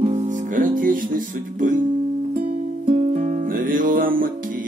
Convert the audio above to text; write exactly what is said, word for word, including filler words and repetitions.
Скоротечной судьбы навела макияж.